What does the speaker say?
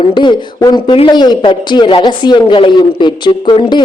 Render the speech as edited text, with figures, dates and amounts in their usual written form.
உன் பிள்ளையை பற்றிய ரகசியங்களையும் பெற்றுக்கொண்டு.